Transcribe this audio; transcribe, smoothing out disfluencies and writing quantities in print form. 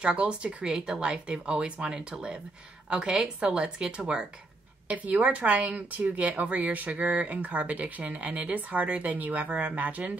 Struggles to create the life they've always wanted to live. Okay, so let's get to work. If you are trying to get over your sugar and carb addiction and it is harder than you ever imagined,